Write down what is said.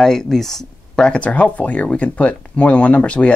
These brackets are helpful here. We can put more than one number. So we